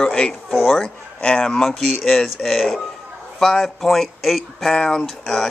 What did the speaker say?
084, and Monkey is a 5.8 pound.